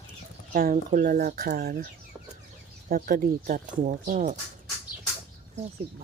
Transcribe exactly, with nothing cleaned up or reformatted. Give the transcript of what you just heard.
ตามคนละราคานะ ปลากระดีตัดหัวก็ ห้าสิบบาท